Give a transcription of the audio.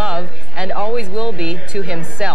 Love and always will be to himself.